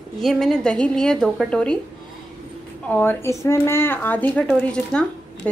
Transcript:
ये मैंने दही ली है 2 कटोरी और इसमें मैं आधी कटोरी जितना।